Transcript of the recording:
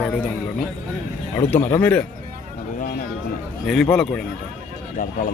అడుగుదాం వీళ్ళను. అడుగుతున్నారా మీరే? ఎన్ని పాల కోడనట?